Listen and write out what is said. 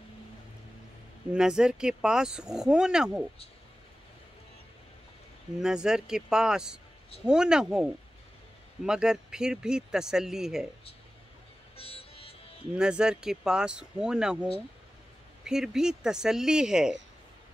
नज़र के पास हो न हो, नज़र के पास हो न हो, मगर फिर भी तसल्ली है। नज़र के पास हो न हो, फिर भी तसल्ली है।